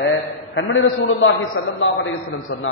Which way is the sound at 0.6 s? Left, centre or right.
Left.